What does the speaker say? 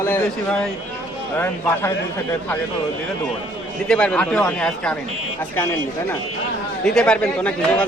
বিদেশি ভাই ধরেন বাসায় দুই সাইডে থাকে তো দিলে দেবো না। দিতে পারবেন তো নাকি? আটেও আনি, আজকে আনিনি। আজকে আনেননি তাই না? দিতে পারবেন তো নাকি? যোগাযোগ।